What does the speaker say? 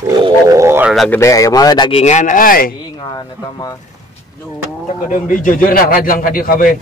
Oh, rada gede aya mah dagingan euy. Dagingan eta mah. Teh kedeung deui jeujeur rajlang ka dieu kabeh.